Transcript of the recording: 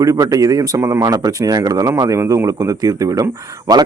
எப்படிப்பட்ட இதயம் சம்பந்தமான பிரச்சனையாக இருந்தாலும் அதை வந்து உங்களுக்கு வந்து தீர்த்துவிடும்.